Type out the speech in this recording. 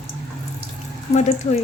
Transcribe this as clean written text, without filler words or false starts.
मदत होईल.